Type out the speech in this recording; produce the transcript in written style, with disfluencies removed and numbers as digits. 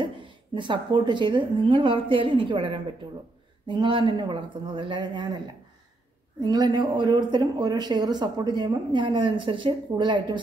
എന്നെ സപ്പോർട്ട് ചെയ്ത് നിങ്ങൾ വളർത്തിയാലേ എനിക്ക് വളരാൻ പറ്റുള്ളൂ. നിങ്ങളാണ് എന്നെ വളർത്തുന്നത്, അല്ലാതെ ഞാനല്ല. നിങ്ങളെന്നെ ഓരോരുത്തരും ഓരോ ഷെയർ സപ്പോർട്ട് ചെയ്യുമ്പം ഞാനതനുസരിച്ച് കൂടുതൽ ഐറ്റംസ്.